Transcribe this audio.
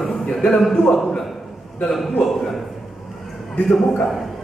Selanjutnya dalam 2 bulan, dalam 2 bulan ditemukan.